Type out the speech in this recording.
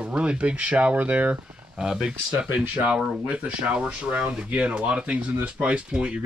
A really big shower there, big step-in shower with a shower surround. Again, a lot of things in this price point you're